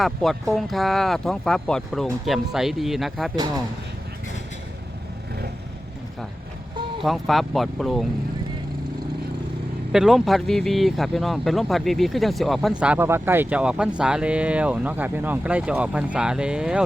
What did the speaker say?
ปลอดโปร่งค่ะ ท้องฟ้าปลอดโปร่งแจ่มใสดีนะคะพี่น้อง ค่ะ ท้องฟ้าปลอดโปร่ง เป็นลมพัดวีวีค่ะพี่น้อง เป็นลมพัดวีวีคือจังสิออกพรรษาเพราะว่าใกล้จะออกพรรษาแล้วเนาะค่ะพี่น้องใกล้จะออกพรรษาแล้ว